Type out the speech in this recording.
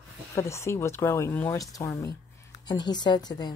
for the sea was growing more stormy. And he said to them,